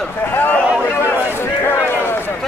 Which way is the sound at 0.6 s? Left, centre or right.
Centre.